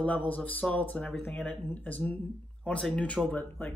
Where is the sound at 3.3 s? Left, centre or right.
Left.